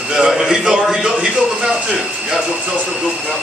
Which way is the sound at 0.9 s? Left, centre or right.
Centre.